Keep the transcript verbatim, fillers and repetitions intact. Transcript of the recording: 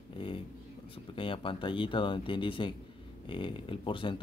Eh, su pequeña pantallita donde te dice eh, el porcentaje.